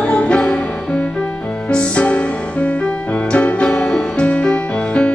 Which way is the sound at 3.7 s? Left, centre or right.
Centre.